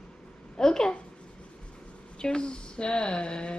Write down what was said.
Okay. So.